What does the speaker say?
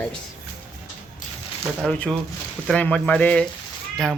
બતાવું છું. કૂતરાની મોજ મારે.